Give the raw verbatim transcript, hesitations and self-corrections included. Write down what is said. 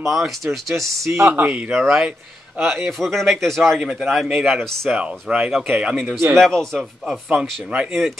Monsters, just seaweed, all right? Uh, if we're going to make this argument that I'm made out of cells, right? Okay, I mean, there's Yeah. levels of, of function, right? In